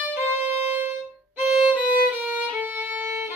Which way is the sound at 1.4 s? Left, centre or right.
Right.